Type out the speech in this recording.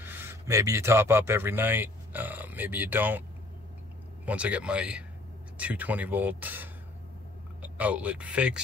Maybe you top up every night, maybe you don't. Once I get my 220 volt outlet fixed,